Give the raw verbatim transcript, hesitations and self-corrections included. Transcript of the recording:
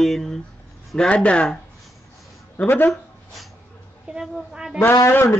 Nggak ada. Apa tuh? Kita belum ada. Balon.